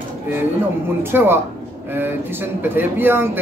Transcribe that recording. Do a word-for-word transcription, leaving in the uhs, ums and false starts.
In om hun thewa thisen pe thei piang.